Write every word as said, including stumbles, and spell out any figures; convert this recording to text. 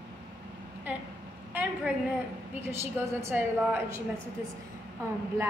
And, and pregnant because she goes outside a lot and she messed with this um black.